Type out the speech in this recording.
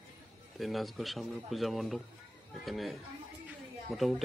তো এই নাচঘর সামনের পূজা মণ্ডপ, এখানে মোটামুটি।